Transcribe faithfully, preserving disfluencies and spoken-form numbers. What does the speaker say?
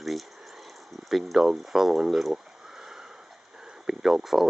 Be big dog following little. Big dog following.